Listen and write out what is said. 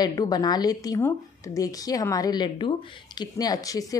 लड्डू बना लेती हूँ। तो देखिए हमारे लड्डू कितने अच्छे से।